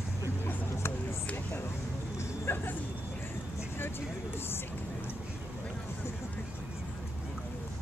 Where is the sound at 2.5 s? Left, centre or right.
Left.